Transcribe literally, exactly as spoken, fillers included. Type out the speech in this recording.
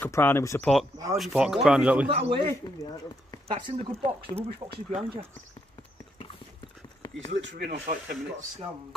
Caprani, we support support Caprani, don't we? That away. That's in the good box. The rubbish box is behind you. He's literally been on site ten minutes.